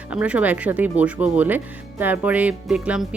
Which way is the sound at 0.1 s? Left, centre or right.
Centre.